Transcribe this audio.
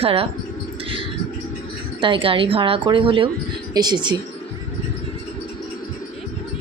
খারাপ, তাই গাড়ি ভাড়া করে হলেও এসেছি।